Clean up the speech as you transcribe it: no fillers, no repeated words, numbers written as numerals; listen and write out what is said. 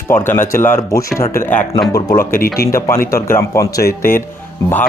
পরগনা জেলার বসিরহাটের ১ নম্বর ব্লকের ইটিন্ডা পানিতর গ্রাম পঞ্চায়েতের।